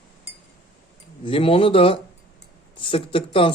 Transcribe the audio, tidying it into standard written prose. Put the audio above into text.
Limonu da sıktıktan